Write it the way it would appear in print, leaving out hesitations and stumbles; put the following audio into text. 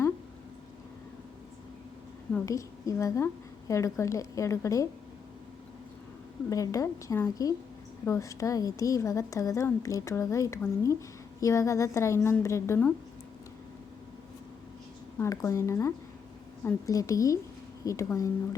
ನೋಡಿ, ಇವಾಗ ಎರಡು ಕಡೆ ಬ್ರೆಡ್ ಚೆನ್ನಾಗಿ ರೋಸ್ಟ್ ಆಗೈತಿ. ಇವಾಗ ತೆಗೆದು ಒಂದು ಪ್ಲೇಟ್ ಒಳಗೆ ಇಟ್ಕೊಂಡಿನಿ. ಇವಾಗ ಅದೇ ಥರ ಇನ್ನೊಂದು ಬ್ರೆಡ್ಡನ್ನು ಮಾಡ್ಕೊಂಡಿನಿ ನಾನು, ಒಂದು ಪ್ಲೇಟಿಗೆ ಇಟ್ಕೊಂಡಿನಿ ನೋಡಿ.